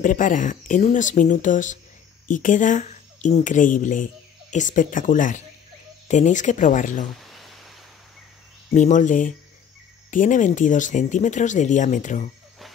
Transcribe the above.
Prepara en unos minutos y queda increíble, espectacular. Tenéis que probarlo. Mi molde tiene 22 centímetros de diámetro.